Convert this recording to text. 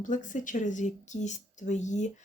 Комплекси, через якісь твої.